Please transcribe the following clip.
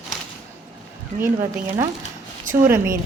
மீன் பார்த்திங்கன்னா சூரை மீன்.